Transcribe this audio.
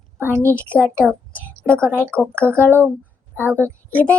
പണിയെടുക്കുക കേട്ടോ. ഇവിടെ കുറേ കൊക്കകളും പ്രാവുകൾ. ഇത്.